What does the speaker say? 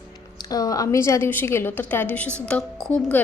आम्ही ज्या दिवशी गेलो तर त्या दिवशीसुद्धा खूप.